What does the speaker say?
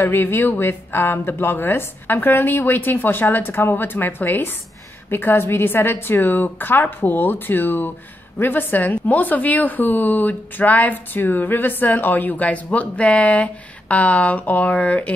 A review with the bloggers. I'm currently waiting for Charlotte to come over to my place because we decided to carpool to Riverson. Most of you who drive to Riverson or you guys work there or